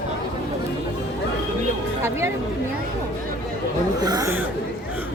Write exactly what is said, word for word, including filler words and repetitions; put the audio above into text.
খাবি আর একটু নিয়ে আসবো।